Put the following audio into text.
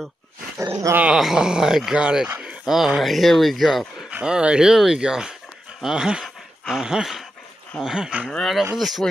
Oh, I got it. All right, here we go. All right, here we go. Uh-huh, uh-huh, uh-huh. And right over this way.